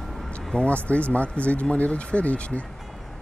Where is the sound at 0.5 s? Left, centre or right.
Left.